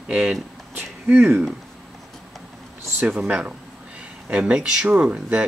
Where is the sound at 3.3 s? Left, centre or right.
Right.